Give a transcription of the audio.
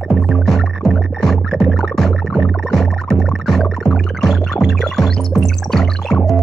(no speech)